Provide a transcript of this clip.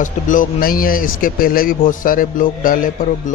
First blog नहीं है, इसके पहले भी बहुत सारे ब्लॉग डाले पर वो।